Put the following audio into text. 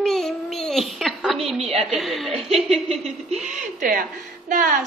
秘密。秘密啊，对对对，对啊，那。